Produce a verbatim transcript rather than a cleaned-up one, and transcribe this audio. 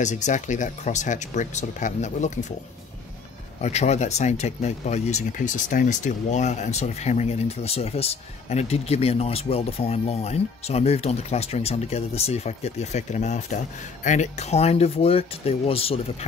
Has exactly that crosshatch brick sort of pattern that we're looking for. I tried that same technique by using a piece of stainless steel wire and sort of hammering it into the surface, and it did give me a nice well-defined line. So I moved on to clustering some together to see if I could get the effect that I'm after, and it kind of worked. There was sort of a